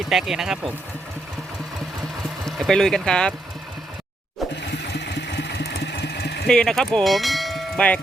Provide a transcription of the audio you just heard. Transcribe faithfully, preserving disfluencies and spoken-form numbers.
แท็กเองนะครับผม เดี๋ยวไปลุยกันครับ นี่นะครับผมแบก